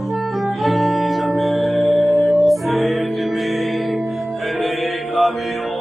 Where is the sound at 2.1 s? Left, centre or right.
Left.